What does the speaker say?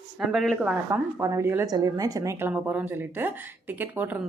நண்பர்களுக்கு வணக்கம். போன வீடியோவில் சொல்லியிருந்தேன் சென்னை கிளம்ப போகிறோம்னு சொல்லிட்டு டிக்கெட் போட்டிருந்தோம்.